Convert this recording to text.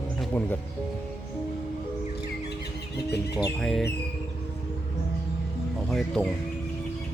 ทางพุ่นก็ มันเป็นกอไผ่ กอไผ่ตรง